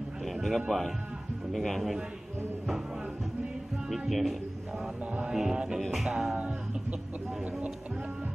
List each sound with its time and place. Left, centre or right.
0.2 s speech: centre
3.9 s music: centre
5.8 s speech: centre
6.0 s music: centre
6.4 s music: right